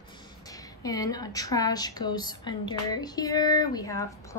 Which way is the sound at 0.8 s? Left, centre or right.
Centre.